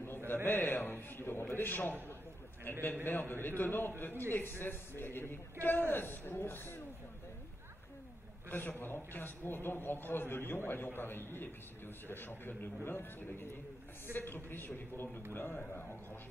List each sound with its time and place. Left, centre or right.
0.5 s a man's voice: left
8.5 s a man's voice: left